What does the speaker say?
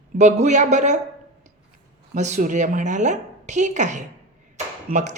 बघूया बरं. मग सूर्य म्हणाला, ठीक आहे. मग.